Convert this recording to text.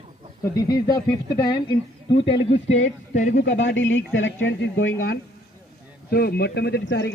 So this is the fifth time in two Telugu states Telugu Kabaddi League selections is going on. So మొట్టమొదటిసారి.